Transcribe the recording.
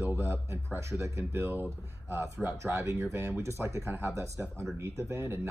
Build up and pressure that can build throughout driving your van. We just like to kind of have that stuff underneath the van and